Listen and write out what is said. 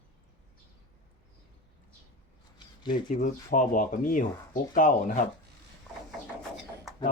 เลขที่พ่อบอกก็มี69นะครับ